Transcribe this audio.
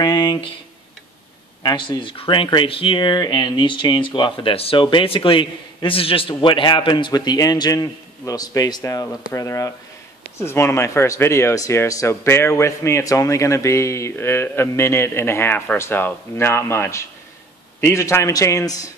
Crank. Actually, there's a crank right here, and these chains go off of this. So basically, this is just what happens with the engine. A little spaced out, a little further out. This is one of my first videos here, so bear with me. It's only going to be a minute and a half or so, not much. These are timing chains.